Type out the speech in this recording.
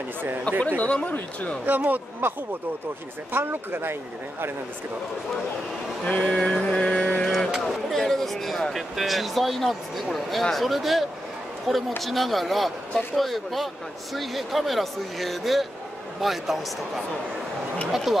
2000円で。あ、これ701なの。いや、もう、まあ、ほぼ同等品ですね。パンロックがないんでね、あれなんですけど。へえ。これあれですね。自在なんですね、これはね。はい。それでこれ持ちながら、例えば水平、カメラ水平で前倒すとか、あとは。